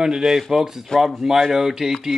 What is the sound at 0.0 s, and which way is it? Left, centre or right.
Speech, centre.